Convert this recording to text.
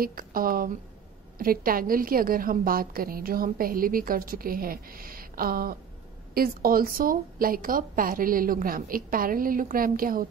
एक रेक्टेंगल की अगर हम बात करें जो हम पहले भी कर चुके हैं, is also like a parallelogram. एक पैरेललोग्राम क्या होता